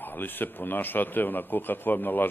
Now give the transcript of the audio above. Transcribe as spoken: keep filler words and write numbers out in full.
Ali se ponašate onako kako vam nalaže.